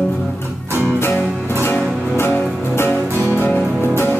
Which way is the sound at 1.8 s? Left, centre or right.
Centre.